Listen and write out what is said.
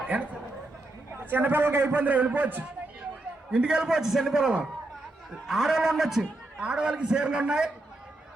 చిన్నపిల్లలకి అయిపోయింది, వెళ్ళిపోవచ్చు, ఇంటికి వెళ్ళిపోవచ్చు. చిన్నపిల్లలు ఆడవాళ్ళు ఉండొచ్చు, ఆడవాళ్ళకి చీరలు ఉన్నాయి.